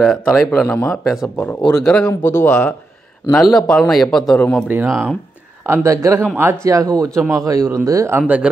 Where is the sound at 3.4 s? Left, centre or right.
Centre.